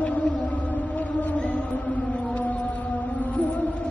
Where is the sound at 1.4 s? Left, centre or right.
Left.